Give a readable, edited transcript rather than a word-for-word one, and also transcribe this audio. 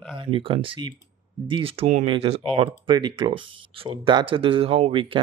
And you can see these two images are pretty close. So that's it. This is how we can